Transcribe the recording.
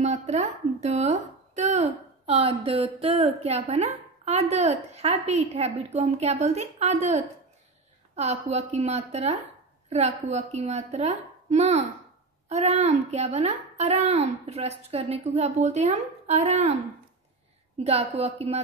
मात्रा द त, आदत। क्या बना? आदत। हैबिट, हैबिट को हम क्या बोलते हैं? आदत। आकुआ की मात्रा, राकुआ की मात्रा, माँ, आराम। क्या बना? आराम। रेस्ट करने को क्या बोलते हैं हम? आराम। गाकुआ की मात्रा।